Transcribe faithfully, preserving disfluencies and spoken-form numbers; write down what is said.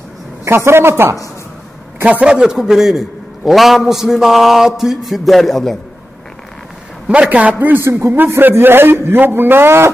Kasro ma taa? Kasradiiad ku binaynay. Laa muslimaati fi daari aad leedahay. Marka hadduu isimku mufrad yahay yubnaa.